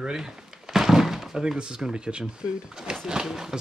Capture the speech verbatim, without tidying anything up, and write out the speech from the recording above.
Ready? I think this is gonna be kitchen. Food. I see food.